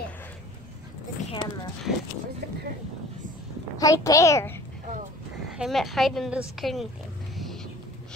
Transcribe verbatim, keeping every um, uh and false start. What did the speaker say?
The camera. Where's the curtains? Right there. Oh. I meant hide in this curtain thing.